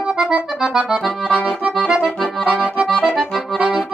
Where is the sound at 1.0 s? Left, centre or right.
Centre.